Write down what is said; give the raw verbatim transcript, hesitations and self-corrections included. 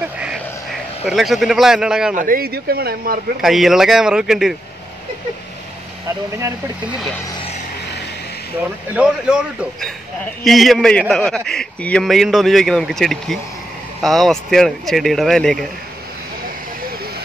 ഒരു ലക്ഷത്തിന്റെ പ്ലാനാണ് കാണുന്നത്. കയ്യിലുള്ള ക്യാമറ വെക്കേണ്ടി വരും. അതുകൊണ്ട് ഞാൻ പിടിക്കുന്നില്ല. ലോൺ ലോൺ കിട്ടോ? E M I ഉണ്ടോ? E M I ഉണ്ടോന്ന് ചോദിക്കണം നമുക്ക് ചെടിക്ക്. ആ അവസ്ഥയാണ് ചെടിയുടെ വിലയൊക്കെ.